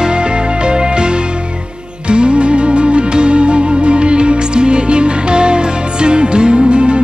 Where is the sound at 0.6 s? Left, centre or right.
Right.